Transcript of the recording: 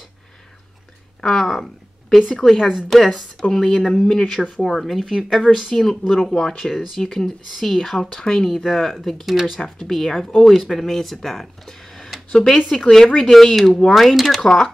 Basically has this only in the miniature form. And if you've ever seen little watches, you can see how tiny the gears have to be. I've always been amazed at that. So basically every day you wind your clock.